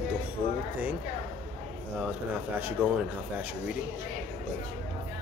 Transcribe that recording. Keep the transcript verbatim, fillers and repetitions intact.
The whole thing, uh, depending on how fast you're going and how fast you're reading, but.